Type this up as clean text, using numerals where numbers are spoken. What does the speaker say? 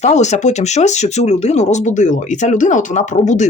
Сталося потім щось, що цю людину розбудило. І ця людина, от вона пробудилася.